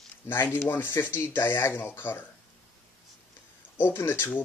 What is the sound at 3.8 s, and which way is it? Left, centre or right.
Speech, left.